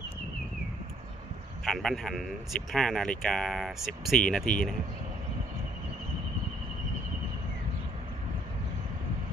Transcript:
ผ่านบ้านหัน 15:14 นาทีนะฮะ